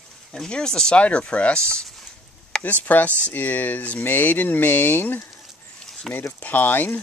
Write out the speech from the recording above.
And here's the CiderPress. This press is made in Maine. It's made of pine.